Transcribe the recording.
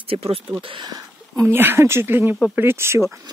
Просто вот мне чуть ли не по плечо.